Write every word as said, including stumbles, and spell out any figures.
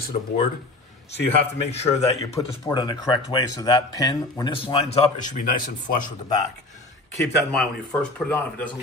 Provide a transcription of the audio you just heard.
Of the board. So you have to make sure that you put this board on the correct way so that pin, when this lines up, it should be nice and flush with the back. Keep that in mind when you first put it on. If it doesn't